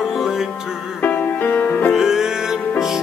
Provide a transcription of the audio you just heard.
Later.